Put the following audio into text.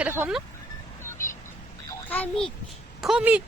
Telefonunu? Komik. Komik.